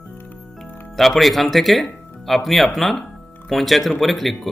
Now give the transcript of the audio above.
তারপরে এখান থেকে আপনি আপনার পঞ্চায়েতের উপরে ক্লিক করুন।